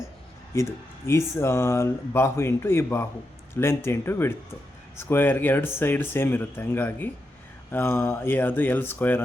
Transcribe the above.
ಇದು ಈ ಬಾಹು ಇಂಟು ಈ ಬಾಹು, length into width. ಸ್ಕ್ವೇರ್ಗೆ ಎರಡು ಸೈಡ್ ಸೇಮ್ ಇರುತ್ತೆ. ಹಂಗಾಗಿ ಅದು ಎಲ್ ಸ್ಕ್ವೇರ್.